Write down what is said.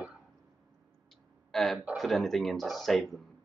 put anything in to save them.